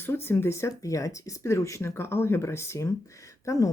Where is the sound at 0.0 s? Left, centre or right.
Left.